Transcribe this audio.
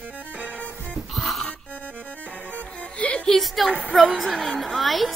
He's still frozen in ice.